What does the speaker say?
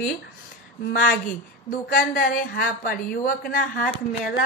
માગી. દુકાનદારે હા પાડી. યુવકના હાથ મેલા.